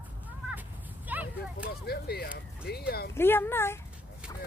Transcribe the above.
Du får vara snäll, Liam. Liam. Liam, nej.